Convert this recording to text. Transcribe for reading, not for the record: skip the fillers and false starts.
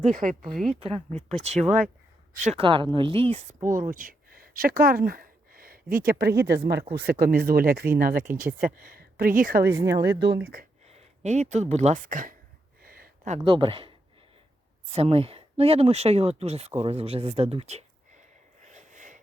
Дихай повітрям, відпочивай. Шикарно, ліс поруч. Шикарно. Вітя приїде з Маркусиком і з Олі, як війна закінчиться. Приїхали, зняли домик. І тут, будь ласка. Так, добре. Це ми. Ну, я думаю, що його дуже скоро вже здадуть.